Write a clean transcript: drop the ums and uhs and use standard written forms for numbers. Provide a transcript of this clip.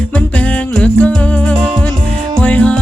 มันแพงเหลือเกินไว้หา